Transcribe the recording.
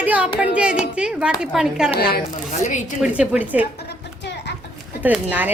ആദ്യം ഓപ്പൺ ചെയ്തിട്ട് ബാക്കി പണിക്കിറങ്ങാം. പിടിച്ച് പിടിച്ച് തിന്നാൻ.